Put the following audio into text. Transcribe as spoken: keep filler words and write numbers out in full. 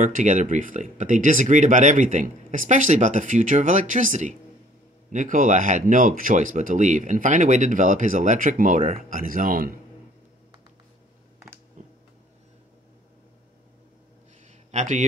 Worked together briefly, but they disagreed about everything, especially about the future of electricity. Nikola had no choice but to leave and find a way to develop his electric motor on his own. After